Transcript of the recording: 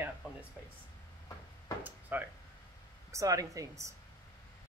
Out on this piece. So, exciting things.